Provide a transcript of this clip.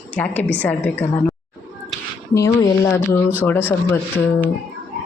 ಯಾಕೆ ಬಿಸಾಡಬೇಕಲ್ಲ? ನೀವು ಎಲ್ಲಾದರೂ ಸೋಡಾ ಸರ್ಬತ್ತು.